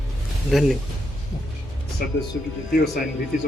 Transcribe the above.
धन्यवाद. सदस्यों की जितनी साइन भी।